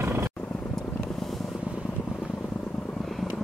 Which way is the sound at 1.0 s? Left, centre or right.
Centre.